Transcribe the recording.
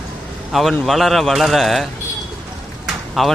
அவன் வளர வளர அவன்.